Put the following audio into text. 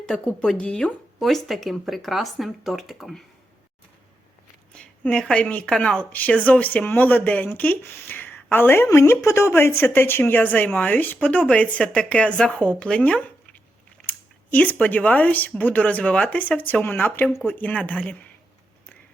Таку подію ось таким прекрасним тортиком. Нехай мій канал ще зовсім молоденький, але мені подобається те, чим я займаюсь, подобається таке захоплення. І сподіваюсь, буду розвиватися в цьому напрямку і надалі.